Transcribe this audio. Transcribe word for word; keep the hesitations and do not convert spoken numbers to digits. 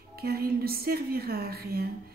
car il ne servira à rien.